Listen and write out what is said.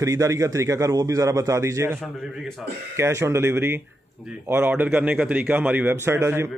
ख़रीदारी का तरीकाकार वो भी ज़रा बता दीजिएगा। Cash on delivery के साथ। Cash on delivery जी। और ऑर्डर करने का तरीका हमारी वेबसाइट है जी।